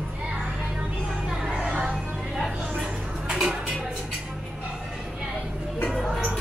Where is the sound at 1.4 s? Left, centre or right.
Centre.